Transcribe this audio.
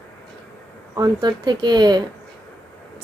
অন্তর থেকে।